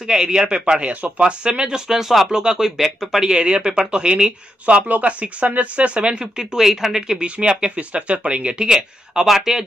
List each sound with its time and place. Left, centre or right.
0.0 s speech: centre
1.9 s speech: centre
3.3 s speech: right
4.6 s speech: right; by 7.2 s centre
7.2 s speech: right
8.6 s speech: centre